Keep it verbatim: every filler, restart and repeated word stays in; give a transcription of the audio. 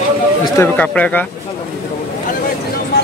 इस टाइप कपड़े का।